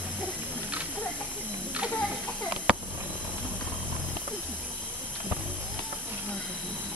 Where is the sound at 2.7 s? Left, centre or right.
Centre.